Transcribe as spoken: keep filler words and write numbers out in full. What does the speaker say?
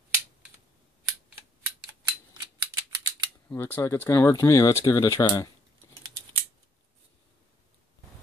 Looks like it's gonna work to me. Let's give it a try.